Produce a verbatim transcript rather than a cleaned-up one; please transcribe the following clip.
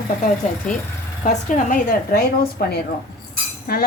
பற்ற வச்சாச்சு. ஃபஸ்ட்டு நம்ம இதை ட்ரை ரோஸ்ட் பண்ணிடுறோம். நல்லா.